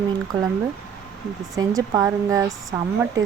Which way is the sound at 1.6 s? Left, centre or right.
Centre.